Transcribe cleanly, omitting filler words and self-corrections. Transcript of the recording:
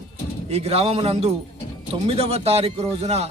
ఈ గ్రామమునందు 9వ తారీఖు రోజున.